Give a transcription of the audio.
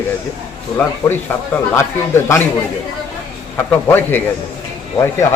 গেছে। তোলার পরেই সাপটা লাফিয়ে উঠে দাঁড়িয়ে পড়েছে। সাপটা ভয় খেয়ে গেছে, ভয় খেয়ে।